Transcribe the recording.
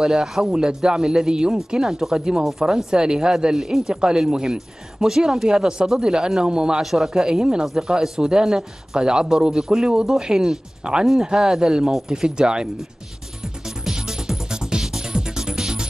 حول الدعم الذي يمكن أن تقدمه فرنسا لهذا الانتقال المهم، مشيرا في هذا الصدد إلى أنهم ومع شركائهم من أصدقاء السودان قد عبروا بكل وضوح عن هذا الموقف الداعم.